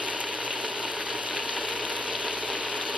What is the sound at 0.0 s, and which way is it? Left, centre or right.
Ratchet, centre.